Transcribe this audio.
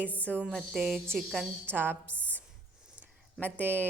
Rice ಮತ್ತು chicken chops ಮತ್ತು.